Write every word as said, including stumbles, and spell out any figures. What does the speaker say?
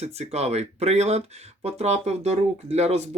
Цікавий прилад потрапив до рук для розбору.